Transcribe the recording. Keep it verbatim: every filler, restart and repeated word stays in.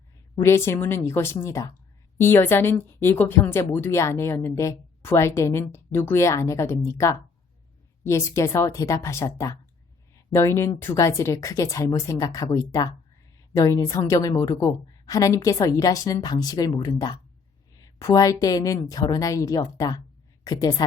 우리의 질문은 이것입니다. 이 여자는 일곱 형제 모두의 아내였는데 부활 때는 누구의 아내가 됩니까? 예수께서 대답하셨다. 너희는 두 가지를 크게 잘못 생각하고 있다. 너희는 성경을 모르고 하나님께서 일하시는 방식을 모른다. 부활 때에는 결혼할 일이 없다. 그때